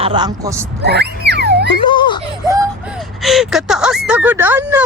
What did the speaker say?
Ara ang Costco. Hello! Kataas na gud ana.